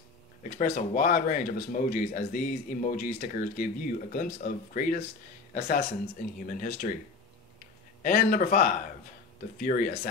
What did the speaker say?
Express a wide range of emojis as these emoji stickers give you a glimpse of greatest assassins in human history. And number 5, the Fury Assassin.